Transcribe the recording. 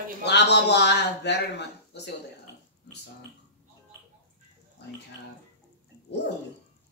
Blah blah blah. I have better than my. Let's see what they have. I'm sorry. Plain cap. Ooh.